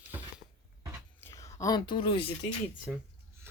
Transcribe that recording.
А, друзі, дивіться.